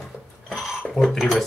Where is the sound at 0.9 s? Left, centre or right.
Centre.